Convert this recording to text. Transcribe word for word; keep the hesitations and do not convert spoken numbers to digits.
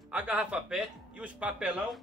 A garrafa P E T e os papelão.